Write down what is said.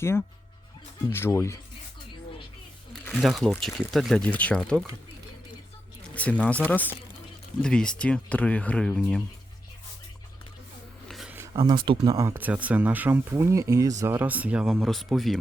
Joy. Для хлопчиків та для дівчаток. Ціна зараз 203 гривні. А наступна акція — це на шампуні, і зараз я вам розповім.